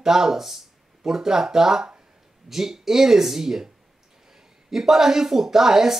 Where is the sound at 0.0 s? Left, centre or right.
Centre.